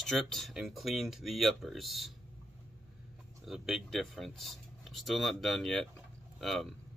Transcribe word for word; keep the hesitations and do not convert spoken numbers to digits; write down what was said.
Stripped and cleaned the uppers. There's a big difference. I'm still not done yet. Um,